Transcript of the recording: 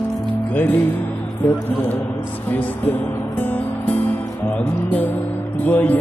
Горит одна звезда, она твоя.